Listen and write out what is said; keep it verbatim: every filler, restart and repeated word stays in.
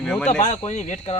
હું તો ભાઈ કોઈની વેટ કરવા.